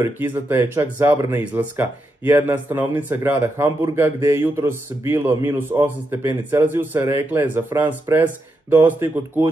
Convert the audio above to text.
Izdata je čak zabrana izlaska. Jedna stanovnica grada Hamburga, gde je jutros bilo minus 8 stepeni Celzijusa, rekla je za France Press da ostaje kod kuće.